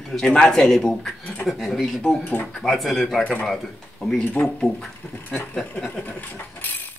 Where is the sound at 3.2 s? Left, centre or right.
Left.